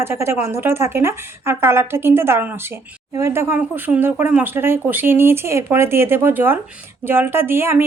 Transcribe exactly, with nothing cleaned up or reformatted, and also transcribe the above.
কাঁচা কাঁচা গন্ধটাও থাকে না, আর কালারটা কিন্তু দারুণ আসে। এবার দেখো আমি খুব সুন্দর করে মশলাটাকে কষিয়ে নিয়েছি। এরপরে দিয়ে দেবো জল। জলটা দিয়ে আমি।